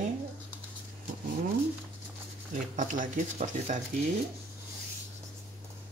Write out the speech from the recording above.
Lipat lagi seperti tadi.